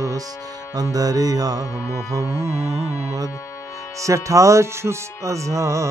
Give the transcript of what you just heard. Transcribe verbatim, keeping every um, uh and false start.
اندر یا محمد سٮ۪ٹھاہ چھُس عذاب۔